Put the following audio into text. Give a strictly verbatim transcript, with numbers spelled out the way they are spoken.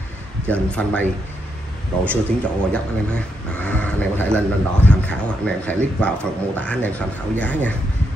Trên fanpage Đồ Xưa Tiến Chọn Gò Vấp anh em ha. À, anh em có thể lên lên đó tham khảo, hoặc anh em có thể click vào phần mô tả anh em tham khảo giá nha.